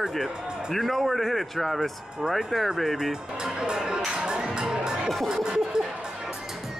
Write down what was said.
Target. You know where to hit it, Travis. Right there, baby.